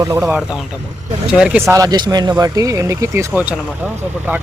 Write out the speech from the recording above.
కూడా వాడుతూ ఉంటాము. చివరికి సాల్ అడ్జస్ట్మెంట్ని బట్టి ఎండుకి తీసుకోవచ్చు అనమాట. సో ఇప్పుడు ట్రాక్టర్.